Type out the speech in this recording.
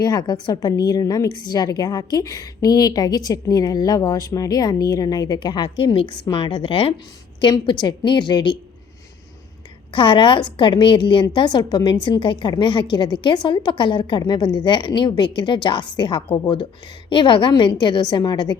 ಹಾಕೋಕೆ ಸ್ವಲ್ಪ ನೀರನ್ನು ಮಿಕ್ಸಿ ಜಾರಿಗೆ ಹಾಕಿ ನೀಟಾಗಿ ಚಟ್ನಿನೆಲ್ಲ ವಾಶ್ ಮಾಡಿ ಆ ನೀರನ್ನು ಇದಕ್ಕೆ ಹಾಕಿ ಮಿಕ್ಸ್ ಮಾಡಿದ್ರೆ ಕೆಂಪು ಚಟ್ನಿ ರೆಡಿ. ಖಾರ ಕಡಿಮೆ ಇರಲಿ ಅಂತ ಸ್ವಲ್ಪ ಮೆಣಸಿನ್ಕಾಯಿ ಕಡಿಮೆ ಹಾಕಿರೋದಕ್ಕೆ ಸ್ವಲ್ಪ ಕಲರ್ ಕಡಿಮೆ ಬಂದಿದೆ. ನೀವು ಬೇಕಿದ್ದರೆ ಜಾಸ್ತಿ ಹಾಕ್ಕೋಬೋದು. ಇವಾಗ ಮೆಂತ್ಯ ದೋಸೆ ಮಾಡೋದಕ್ಕೆ.